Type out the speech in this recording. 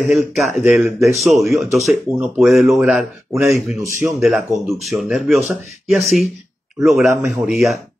De sodio, entonces uno puede lograr una disminución de la conducción nerviosa y así lograr mejoría.